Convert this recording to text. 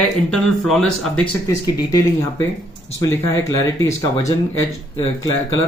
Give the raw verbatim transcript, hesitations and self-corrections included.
Internal flawless, आप देख सकते हैं इसकी डिटेलिंग यहाँ पे, इसमें लिखा है क्लैरिटी, इसका वजन, एज, कलर।